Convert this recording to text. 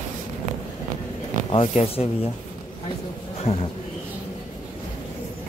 और कैसे भैया?